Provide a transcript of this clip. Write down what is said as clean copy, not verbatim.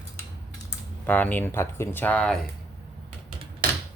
ปลานิลผัดขึ้นช่าย